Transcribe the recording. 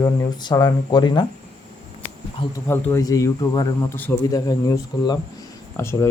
News ছাড়া আমি করি না। ফালতু ফালতু ওই যে ইউটিউবারের মতো ছবি দেখায় নিউজ করলাম। আসলে।